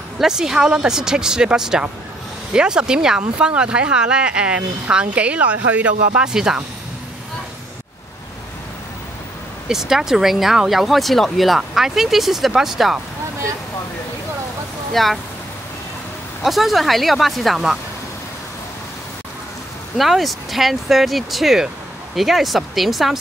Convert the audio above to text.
Let's see how long does it take to the bus stop。而家10點25分，我睇下咧，行幾耐去到個巴士站。It's starting to rain now，又開始落雨啦。I think this is the bus stop。Yeah，我相信係呢個巴士站啦。Now it's 10:32，而家係10點三十。